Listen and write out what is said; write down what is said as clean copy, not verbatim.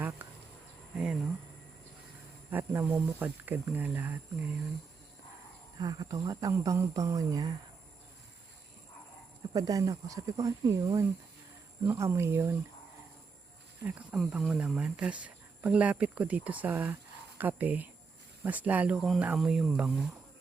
Ayan, oh. At namumukadkad nga lahat ngayon. Nakakatawa. At ang bango-bango niya. Napadaan ako. Sabi ko, ano yun? Anong amoy yun? Ay, ang bango naman. Tapos, paglapit ko dito sa kape, mas lalo kong naamoy yung bango.